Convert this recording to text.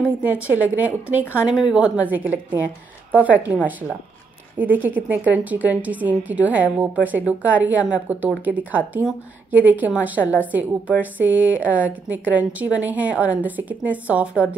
में इतने अच्छे लग रहे हैं, उतने ही खाने में भी बहुत मज़े के लगते हैं परफेक्टली माशाल्लाह। ये देखिए कितने क्रंची क्रंची सी इनकी जो है वो ऊपर से लुक आ रही है। मैं आपको तोड़ के दिखाती हूँ। ये देखिए माशाल्लाह से ऊपर से कितने क्रंची बने हैं और अंदर से कितने सॉफ्ट और।